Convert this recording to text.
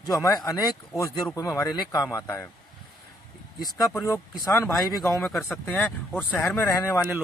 जो हमारे अनेक औषधीय रूपों में हमारे लिए काम आता है। इसका प्रयोग किसान भाई भी गांव में कर सकते हैं और शहर में रहने वाले।